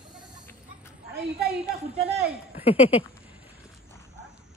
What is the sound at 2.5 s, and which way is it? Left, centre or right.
Speech, centre.